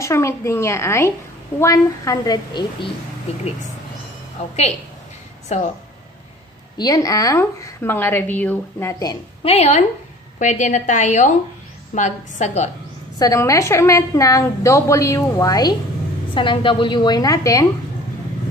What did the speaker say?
Measurement din niya ay 180 degrees. Okay. So, yan ang mga review natin. Ngayon, pwede na tayong magsagot. So, ng measurement ng WY, saan ang WY natin?